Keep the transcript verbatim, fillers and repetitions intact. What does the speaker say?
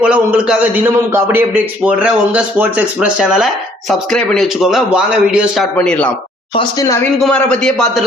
போல உங்களுக்காக தினமும் கபடி அப்டேட்ஸ் போடுற உங்க ஸ்போர்ட்ஸ் எக்ஸ்பிரஸ் சேனலை சப்ஸ்கிரைப் பண்ணி வச்சுக்கோங்க. வாங்க, வீடியோ ஸ்டார்ட் பண்ணிடலாம். ஃபர்ஸ்ட் நவீன்குமாரை பத்தியே பார்த்துடலாம்.